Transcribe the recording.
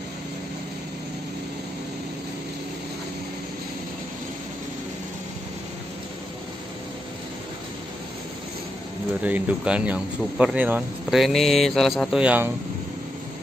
Ada indukan yang super nih teman. Seperti ini salah satu yang